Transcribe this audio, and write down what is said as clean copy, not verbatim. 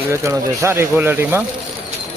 વેચાણો છે સારી ક્વોલિટીમાં.